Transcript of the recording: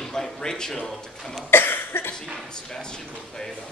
Invite Rachel to come up and Sebastian will play the